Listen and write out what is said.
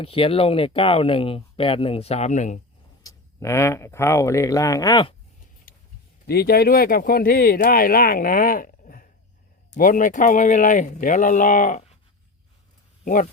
เขียนลงเนี่ย918131นะเข้าเลขล่างอ้าว ดีใจด้วยกับคนที่ได้ล่างนะฮะ บนไม่เข้าไม่เป็นไร เดี๋ยวเรารอ งวด